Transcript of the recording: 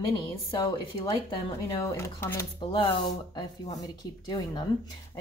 Minis. So if you like them, let me know in the comments below if you want me to keep doing them.